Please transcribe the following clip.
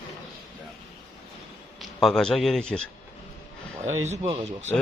Bagaja gerekir. Bayağı ezik bagaj baksana.